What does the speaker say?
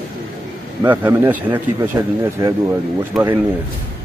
ما فهمناش حنا كيفاش هاد الناس هادو واش باغيين.